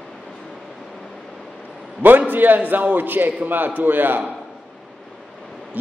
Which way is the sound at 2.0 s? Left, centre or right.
Right.